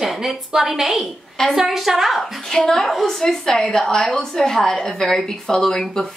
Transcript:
It's bloody me. And so shut up. Can I also say that I also had a very big following before.